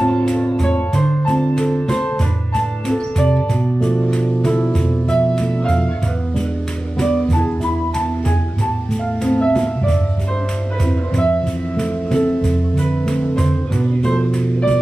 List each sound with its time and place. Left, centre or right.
0.2 s music: left
7.0 s music: centre
9.2 s music: left
11.1 s music: left
12.4 s music: centre